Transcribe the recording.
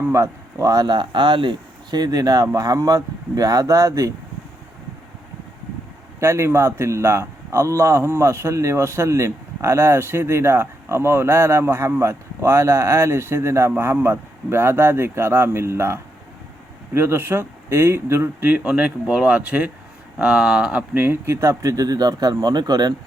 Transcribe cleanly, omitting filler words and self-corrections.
ওয়া আলা আলি সাইয়্যিদিনা মুহাম্মদ বিআদাদি কালিমাতিল্লাহ। আল্লাহুম্মা সাল্লি ওয়া সাল্লিম আলা সাইয়্যিদিনা ওয়া মাওলানা মুহাম্মদ ওয়া আলা আলি সাইয়্যিদিনা মুহাম্মদ বিআদাদি কারামিল্লাহ। প্রিয় দর্শক, এই দুরূদটি অনেক বড় আছে। আপনি কিতাবটি যদি দরকার মনে করেন।